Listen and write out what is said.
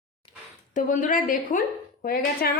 তো বন্ধুরা দেখুন হয়ে গেছে আমার।